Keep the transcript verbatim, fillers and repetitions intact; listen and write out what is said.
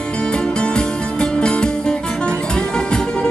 (no speech)